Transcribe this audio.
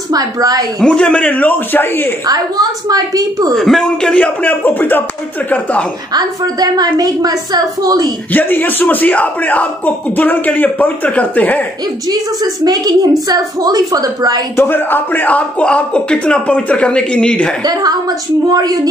My bride. मुझे मेरे लोग चाहिए। I want my people. मैं उनके लिए अपने आप को पिता पवित्र करता हूँ। And for them I make myself holy. यदि यीशु मसीह अपने आप को दुल्हन के लिए पवित्र करते हैं, If Jesus is making himself holy for the bride, तो फिर अपने आप को आपको कितना पवित्र करने की नीड है? Then how much more you